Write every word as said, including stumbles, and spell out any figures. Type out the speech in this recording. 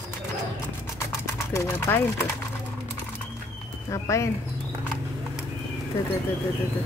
Tuh ngapain tuh? Ngapain? Tuh, tuh, tuh, tuh, tuh, tuh.